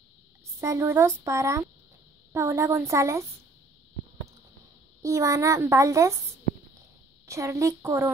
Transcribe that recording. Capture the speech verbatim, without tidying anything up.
Saludos para Paola González, Ivana Valdés, Charlie Corona.